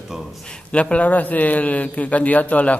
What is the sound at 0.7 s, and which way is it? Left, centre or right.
A man's voice, left.